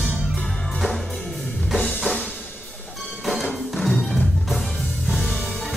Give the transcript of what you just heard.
(no speech)